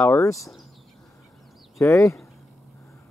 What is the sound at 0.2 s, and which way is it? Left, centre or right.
Speech, left.